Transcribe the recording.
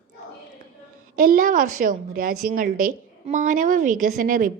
എല്ലാ വർഷവും രാജ്യങ്ങളുടെ മാനവ വികസന.